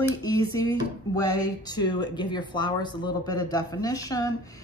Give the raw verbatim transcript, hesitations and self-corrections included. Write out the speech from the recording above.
Really easy way to give your flowers a little bit of definition.